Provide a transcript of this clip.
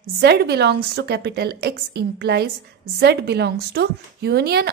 Z belongs to capital X implies Z belongs to union.